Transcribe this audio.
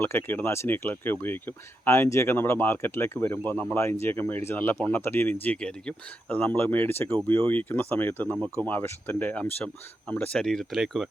കീടനാശിനികളൊക്കെ ഉപയോഗിക്കും. ആ ഇഞ്ചിയൊക്കെ നമ്മുടെ മാർക്കറ്റിലേക്ക് വരുമ്പോൾ നമ്മളാ ഇഞ്ചിയൊക്കെ മേടിച്ച് നല്ല പൊണ്ണത്തടിയൻ ഇഞ്ചിയൊക്കെ ആയിരിക്കും. അത് നമ്മൾ മേടിച്ചൊക്കെ ഉപയോഗിക്കുന്ന സമയത്ത് നമുക്കും ആ വിഷത്തിന്റെ അംശം നമ്മുടെ ശരീരത്തിലേക്ക്.